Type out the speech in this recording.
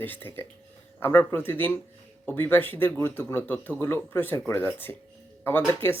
দেশ থেকে। আমরা প্রতিদিন অভিবাসীদের গুরুত্বপূর্ণ তথ্যগুলো প্রচার করে যাচ্ছি। আমাদেরকে।